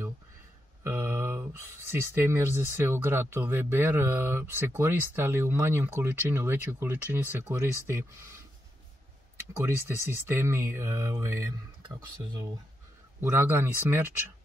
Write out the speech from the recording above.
Sistemi RZSO Grad, VBR se koriste, ali u manjem količini, u većoj količini se koriste sistemi, ove, kako se zovu, Uragan i Smerč.